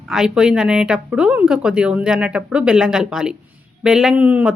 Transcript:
అయిపోయింది అనేటప్పుడు, ఇంకా కొద్దిగా ఉంది అనేటప్పుడు బెల్లం కలపాలి. బెల్లం.